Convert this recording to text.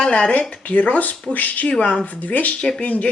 Galaretki rozpuściłam w 250